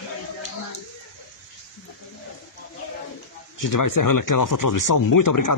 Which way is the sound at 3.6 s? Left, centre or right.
Left.